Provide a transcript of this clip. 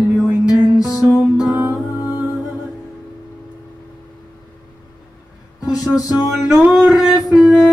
Inmenso mar, cuyo sol no refleja.